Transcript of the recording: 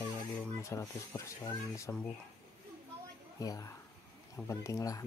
Saya belum 100% sembuh ya, yang penting lah.